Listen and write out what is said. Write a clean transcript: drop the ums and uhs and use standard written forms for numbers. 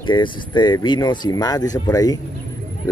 Que es vinos y más, dice por ahí.